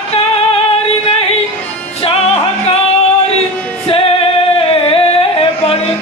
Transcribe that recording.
नहीं शाहकार से।